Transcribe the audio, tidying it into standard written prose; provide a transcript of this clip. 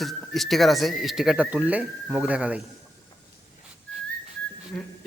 Sticker আছে, স্টিকারটা তুললে মুখ দেখা যায়।